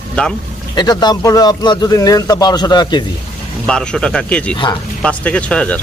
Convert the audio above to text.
দাম? এটার দাম পড়বে আপনার যদি নেন তা 1200 টাকা কেজি। 1200 টাকা কেজি। হ্যাঁ। 5 থেকে 6 হাজার।